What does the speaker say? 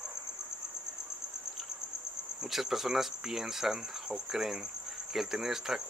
Muchas personas piensan o creen que el tener esta